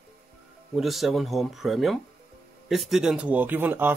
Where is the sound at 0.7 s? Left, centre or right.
Centre.